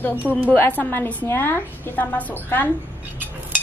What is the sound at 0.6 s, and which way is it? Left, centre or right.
A woman's voice, left.